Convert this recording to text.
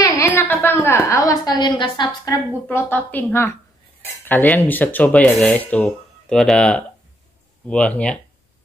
Enak apa enggak? Awas kalian gak subscribe, gue pelototin, ha. Kalian bisa coba ya guys, tuh. Tuh ada buahnya.